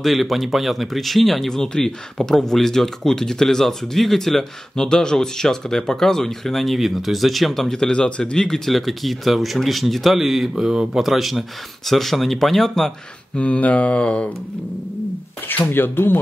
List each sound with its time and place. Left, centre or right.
0.0 s speech: centre
13.4 s mantra: left
15.4 s speech: left